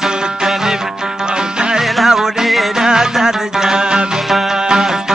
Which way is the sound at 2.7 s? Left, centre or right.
Centre.